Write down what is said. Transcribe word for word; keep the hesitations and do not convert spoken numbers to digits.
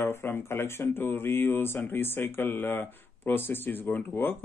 From collection to reuse and recycle uh, process is going to work.